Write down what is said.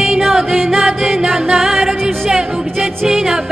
No dyna, dyna, narodził się Bóg dziecina.